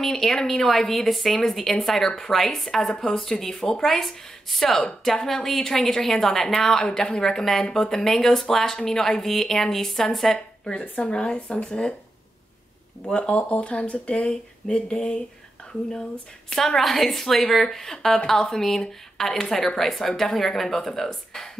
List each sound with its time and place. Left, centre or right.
0.0 s a woman's voice: centre
3.8 s a woman's voice: centre
11.1 s speech: left
13.3 s speech: left
14.7 s speech: left
16.5 s a woman's voice: centre